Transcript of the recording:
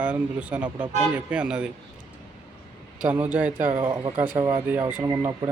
అని పిలుస్తాను అప్పుడప్పుడు అని చెప్పి అన్నది. తనూజ అయితే అవకాశవాది, అవసరం ఉన్నప్పుడే.